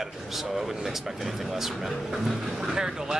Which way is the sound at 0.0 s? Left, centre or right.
Centre.